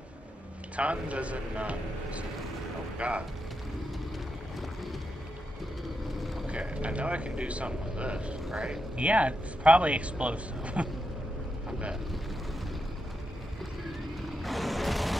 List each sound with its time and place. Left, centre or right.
0.7 s speech: right
6.4 s speech: right
14.4 s mechanisms: centre